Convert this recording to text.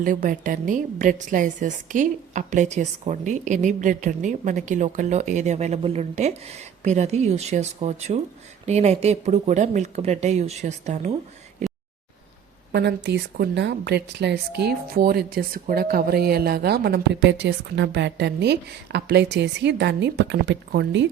బ్యాటర్ని bread స్లైసెస్కి apply చేసుకోండి. Any bread అండి, మనకి లోకల్లో ఏది అవైలబుల్ ఉంటే మీరు అది యూజ్ చేసుకోవచ్చు. నేనైతే ఎప్పుడు కూడా మిల్క్ బ్రెడ్డే యూజ్ చేస్తాను. మనం తీసుకున్న బ్రెడ్ స్లైస్కి 4 ఎడ్జెస్ కూడా కవర్ అయ్యేలాగా మనం ప్రిపేర్ చేసుకున్న బ్యాటర్ని అప్లై చేసి దాన్ని పక్కన పెట్టుకోండి.